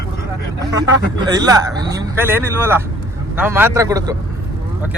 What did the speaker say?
ಇಲ್ಲ, ನಿಮ್ ಕೈಲಿ ಏನಿಲ್ವಲ್ಲ, ನಾವು ಮಾತ್ರ ಕುಡುಕ್ರು. ಓಕೆ.